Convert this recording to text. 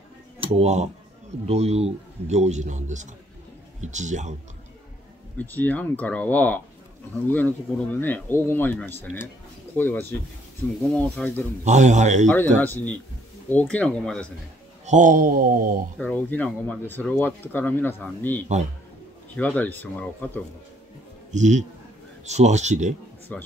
今日はどういう行事なんですか？ 1時半から。 1時半からは、上のところでね、大ごまいましてね、ここで私、いつもごまを炊いてるんです。はいはい。あれじゃなしに、大きなごまですね。はあ。だから大きなごまで、それ終わってから皆さんに、火渡りしてもらおうかと思う。え？素足で？素足。